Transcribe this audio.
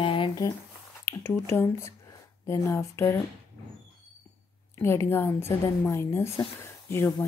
Add two terms, then after getting the answer, then minus 0.